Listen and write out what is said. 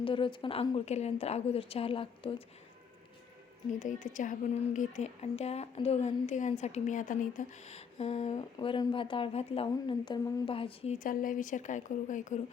दररोज पण आंघोळ केल्यानंतर अगोदर चहा लागतोच. मी तर इथं चहा बनवून घेते आणि त्या दोघां तिघांसाठी मी आता नाही इथं वरण भात डाळ भात लावून नंतर मग भाजी चालला आहे विचार काय करू काय करू.